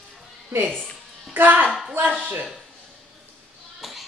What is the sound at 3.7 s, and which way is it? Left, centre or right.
Child singing, centre.